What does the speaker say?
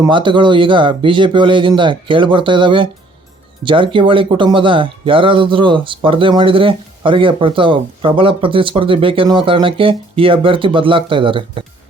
ಮಾತುಗಳು ಈಗ ಬಿಜೆಪಿ ವಲಯದಿಂದ ಕೇಳಿ ಬರ್ತಾ ಇದ್ದಾವೆ. ಜಾರಕಿಹೊಳಿ ಕುಟುಂಬದ ಯಾರಾದರೂ ಸ್ಪರ್ಧೆ ಮಾಡಿದರೆ ಅವರಿಗೆ ಪ್ರಬಲ ಪ್ರತಿಸ್ಪರ್ಧಿ ಬೇಕೆನ್ನುವ ಕಾರಣಕ್ಕೆ ಈ ಅಭ್ಯರ್ಥಿ ಬದಲಾಗ್ತಾ ಇದ್ದಾರೆ.